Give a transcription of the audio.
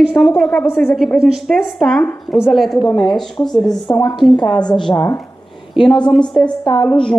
Então, vou colocar vocês aqui pra gente testar os eletrodomésticos. Eles estão aqui em casa já. E nós vamos testá-los juntos.